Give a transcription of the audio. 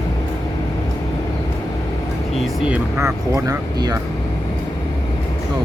TCM 5 โค้ดนะเกียร์